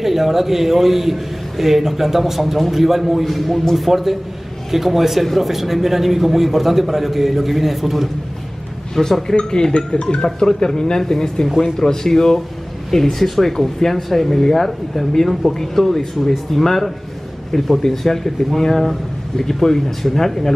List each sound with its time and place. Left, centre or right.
0.0 s a man's voice: centre
8.9 s a man's voice: centre